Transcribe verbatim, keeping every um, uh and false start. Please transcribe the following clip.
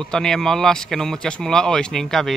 Niin en mä oo laskenut, mutta jos mulla ois, niin kävi.